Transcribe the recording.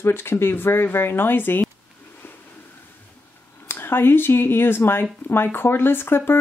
Which can be very, very noisy. I usually use my cordless clipper.